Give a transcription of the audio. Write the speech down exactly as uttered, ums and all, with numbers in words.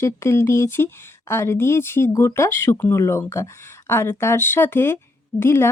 তেল দিয়েছি আর দিয়েছি গোটা শুকনো লঙ্কা, আর তার সাথে দিলাম।